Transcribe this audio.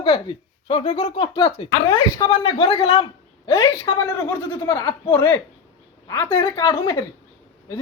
হেরি সংসার করে কষ্ট আছে। আর এই সাবান না ঘরে গেলাম, এই সাবানের উপর যদি তোমার হাত পড়ে, হাতে হেরে কাঠুমে হেরি।